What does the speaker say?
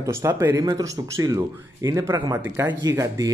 Εκατοστά περίμετρος του ξύλου. Είναι πραγματικά γιγαντιαίο.